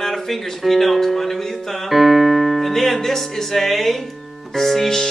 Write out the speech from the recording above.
Out of fingers if you don't. Come under with your thumb. And then this is a C.